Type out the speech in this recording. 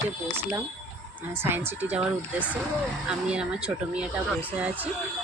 বসলাম science city যাওয়ার উদ্দেশ্যে। আমি আর আমার ছোটো মেয়েটা বসে আছি।